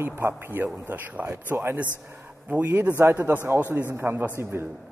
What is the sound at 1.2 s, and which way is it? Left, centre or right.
Speech, right.